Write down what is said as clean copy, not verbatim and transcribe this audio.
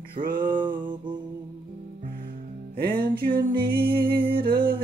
Trouble and you need a